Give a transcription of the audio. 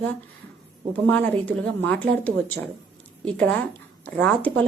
ఉపమాన రీతులుగా మాట్లాడుతూ వచ్చాడు. ఇక్కడ రాతి.